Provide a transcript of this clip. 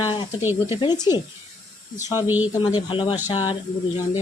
এতটা এগোতে পেরেছি, সবই তোমাদের ভালোবাসার, গুরুজনদের।